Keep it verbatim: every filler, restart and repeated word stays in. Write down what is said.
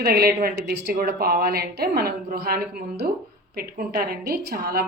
తగిలేటువంటి దిష్టి కూడా పోవాలి అంటే మనం గృహానికి ముందు పెట్టుకుంటారండి. చాలా.